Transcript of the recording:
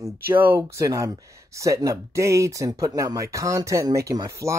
jokes, and I'm setting up dates and putting out my content and making my flyers.